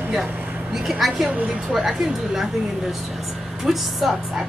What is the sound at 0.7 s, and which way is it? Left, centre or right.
Speech, centre.